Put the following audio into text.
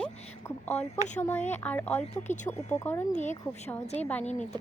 খুব অল্প সময়ে আর অল্প কিছু উপকরণ দিয়ে খুব সহজেই বানিয়ে নিতে।